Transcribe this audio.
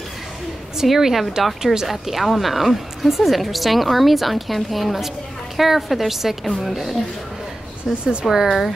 So here we have doctors at the Alamo. This is interesting. Armies on campaign must care for their sick and wounded. So this is where